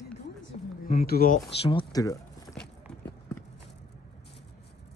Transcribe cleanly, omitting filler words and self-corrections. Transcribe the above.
本当だ、閉まってる。